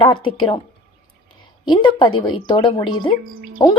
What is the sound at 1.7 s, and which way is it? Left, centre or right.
Speech, centre.